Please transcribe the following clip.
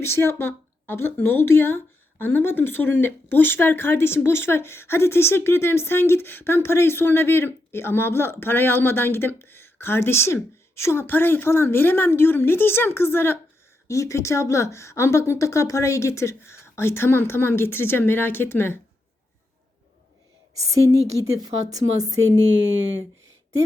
Bir şey yapma. Abla ne oldu ya? Anlamadım, sorun ne? Boş ver kardeşim, boş ver. Hadi teşekkür ederim, sen git. Ben parayı sonra veririm. Ama abla parayı almadan gidem. Kardeşim şu an parayı falan veremem diyorum. Ne diyeceğim kızlara? İyi peki abla. Ama bak mutlaka parayı getir. Ay tamam tamam getireceğim, merak etme. Seni gidi Fatma seni.